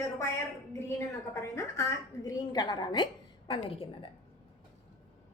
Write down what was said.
ചെറുപയർ ഗ്രീൻ എന്നൊക്കെ പറയുന്ന ആ ഗ്രീൻ കളറാണ് വന്നിരിക്കുന്നത്.